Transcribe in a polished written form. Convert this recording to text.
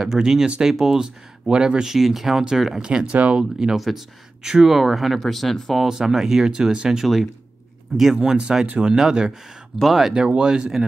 Virginia Staples, whatever she encountered, I can't tell, you know, if it's true or 100% false. I'm not here to essentially give one side to another, but there was an